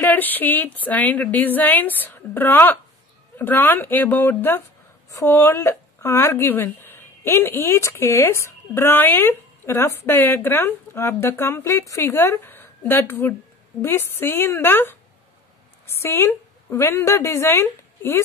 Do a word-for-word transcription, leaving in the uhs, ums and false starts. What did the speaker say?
Sheets and designs draw, drawn about the fold are given. In each case, draw a rough diagram of the complete figure that would be seen the seen when the design is.